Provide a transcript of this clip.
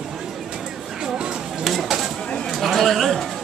अच्छा लग रहा है।